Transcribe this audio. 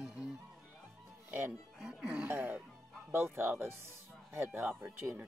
And both of us had the opportunity.